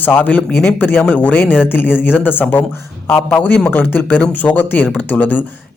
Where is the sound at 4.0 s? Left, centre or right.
Centre.